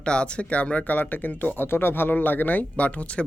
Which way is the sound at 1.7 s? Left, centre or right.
Left.